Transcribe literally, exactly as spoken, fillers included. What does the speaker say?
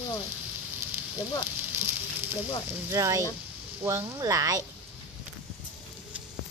Rồi. Đúng rồi. Đúng rồi. Rồi quấn lại.